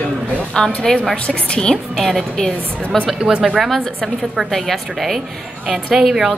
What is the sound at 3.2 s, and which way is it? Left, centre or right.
Speech, centre.